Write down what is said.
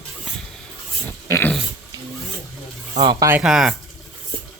ออกไปค่ะ